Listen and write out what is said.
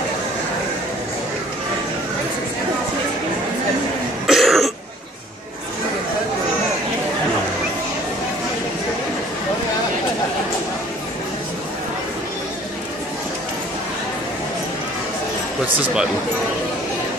What's this button?